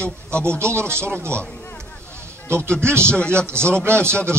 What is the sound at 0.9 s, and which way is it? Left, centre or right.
Speech, right.